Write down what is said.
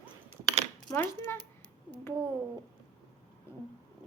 Можна.